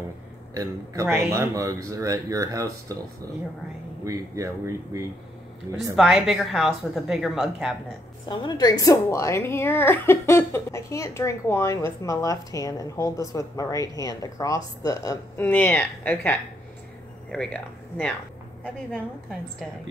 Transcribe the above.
And a couple of my mugs are at your house still. So you're right. We just buy a bigger house with a bigger mug cabinet. So I'm going to drink some wine here. I can't drink wine with my left hand and hold this with my right hand across the... yeah, okay. Here we go. Now, happy Valentine's Day.